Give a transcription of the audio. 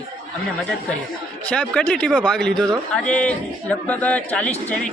અમને મદદ કરી. સાહેબ, કેટલી ટીમે ભાગ લીધો હતો? આજે લગભગ 40 જેવી.